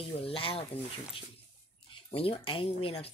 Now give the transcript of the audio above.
You allow them to treat you. When you're angry and upset,